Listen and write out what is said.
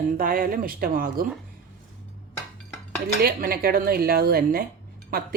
എന്തായാലും ഇഷ്ടമാകും. വലിയ മെനക്കേടൊന്നും ഇല്ലാതെ തന്നെ മത്തി.